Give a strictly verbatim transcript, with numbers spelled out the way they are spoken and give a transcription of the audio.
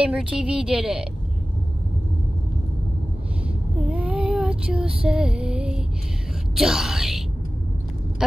Gamer T V did it. What you say? Die.